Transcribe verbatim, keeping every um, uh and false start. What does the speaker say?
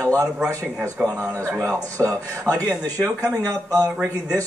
A lot of brushing has gone on as well. So, again, the show coming up, uh, Ricky, this.